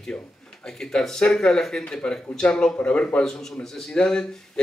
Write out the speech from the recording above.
Hay que estar cerca de la gente para escucharlo, para ver cuáles son sus necesidades.